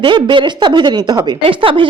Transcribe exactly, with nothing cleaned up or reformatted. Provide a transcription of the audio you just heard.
দিয়ে বেরেস্তা ভেজে নিতে হবে। বেরেস্তা ভেজে।